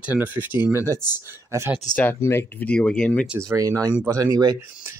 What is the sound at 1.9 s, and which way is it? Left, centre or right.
Speech, left.